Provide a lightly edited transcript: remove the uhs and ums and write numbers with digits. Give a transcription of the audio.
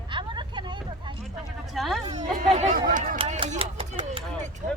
아무렇게나 해도 다 이뻐요. 자.